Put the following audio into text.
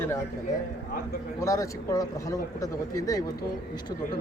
ಆದಮೇಲೆ ಕೋಲಾರ ಚಿಕ್ಕಬಳ್ಳಾಪುರ ಹಾಲು ಒಕ್ಕೂಟದ ವತಿಯಿಂದ ಇವತ್ತು ಇಷ್ಟು ದೊಡ್ಡ.